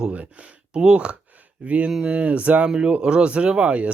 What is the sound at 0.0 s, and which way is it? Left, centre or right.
Speech, right.